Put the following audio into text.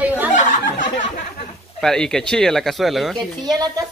Y que chille la cazuela, ¿no? Que chille la cazuela.